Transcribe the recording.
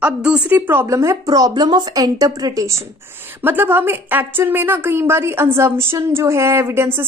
अब दूसरी प्रॉब्लम है problem of interpretation. मतलब हमें एक्चुअल में ना कई बार अजम्पशन जो है एविडेंसेस।